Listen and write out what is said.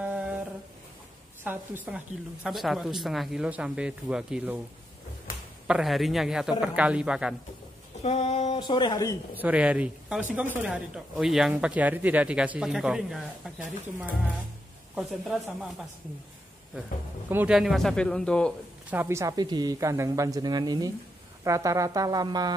1,5 kilo sampai 2 kilo. 1,5 kilo sampai 2 kilo per harinya ya, atau per kali pakan? Per sore hari. Sore hari. Kalau singkong sore hari tok. Oh, yang pagi hari tidak dikasih singkong? Pagi hari enggak, pagi hari cuma konsentrat sama ampas. Kemudian nih Mas Afil, untuk sapi-sapi di kandang panjenengan ini rata-rata lama